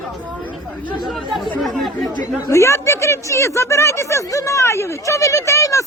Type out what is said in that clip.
Ну як не кричи, забирайтеся з Дунаєви! Чого ви людей на